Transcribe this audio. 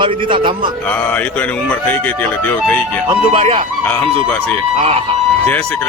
આવી દીધા ધામમાં. હા, એ તો એની ઉંમર થઈ ગઈ હતી એટલે દેવ થઈ ગયા. સમજુ બાર્યા. હા, સમજુબા છે. હા હા. જય શ્રી કૃષ્ણ.